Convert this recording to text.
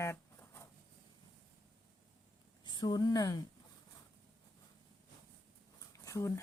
8 01 0